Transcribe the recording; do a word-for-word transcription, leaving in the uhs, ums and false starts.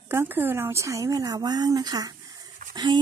ก็คือเราใช้เวลาว่างนะคะ ให้